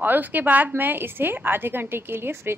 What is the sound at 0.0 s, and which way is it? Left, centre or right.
Speech, right.